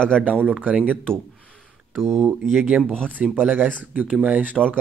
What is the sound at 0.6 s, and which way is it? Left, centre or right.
Speech, right.